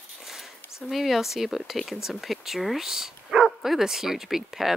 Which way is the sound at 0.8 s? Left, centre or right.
Centre.